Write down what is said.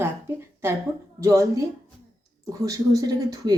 রাখবে, তারপর জল দিয়ে ঘষে ঘষে এটাকে ধুয়ে।